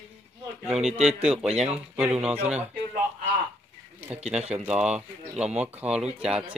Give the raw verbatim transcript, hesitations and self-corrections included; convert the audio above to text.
Rồi đi tê tự của những bơ lu nó rồi nè. Ta kỹ nó sớm gió là mất kho lúc chả.